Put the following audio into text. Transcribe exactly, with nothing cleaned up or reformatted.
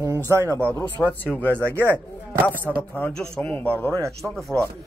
понздаҳ. Ина, бародаро, сурати севгайзаги, ҳафтсаду панҷоҳ сомон, бародаро. Ина читон мефура.